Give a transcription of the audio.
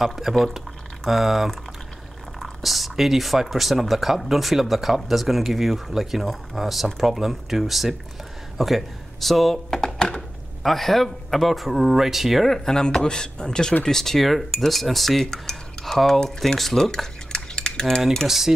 Up about 85% of the cup. Don't fill up the cup. That's going to give you, like, you know, some problem to sip. Okay, so I have about right here, and I'm just going to stir this and see how things look. And you can see